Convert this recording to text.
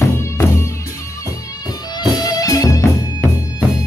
(no speech)